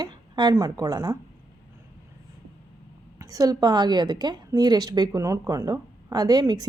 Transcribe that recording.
Add ಮಾಡ್ಕೊಳ್ಳೋಣ. ಸ್ವಲ್ಪ ಹಾಗೆ ಅದಕ್ಕೆ ನೀರು ಎಷ್ಟು ಬೇಕು ನೋಡಿಕೊಂಡು ಅದೇ ಮಿಕ್ಸಿ.